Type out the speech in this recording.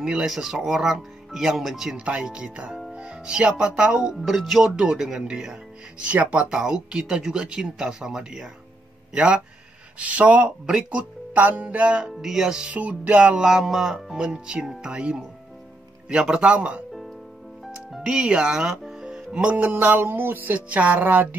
Menilai seseorang yang mencintai kita. Siapa tahu berjodoh dengan dia. Siapa tahu kita juga cinta sama dia. Ya. So, berikut tanda dia sudah lama mencintaimu. Yang pertama, dia mengenalmu secara